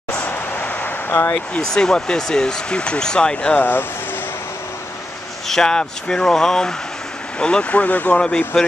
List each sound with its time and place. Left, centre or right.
0.3 s vehicle: left
1.7 s speech: centre
3.5 s speech: left
5.5 s speech: centre; by 8.2 s left